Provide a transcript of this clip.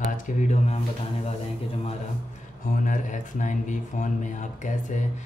आज के वीडियो में हम बताने वाले हैं कि जो हमारा Honor X9b phone में आप कैसे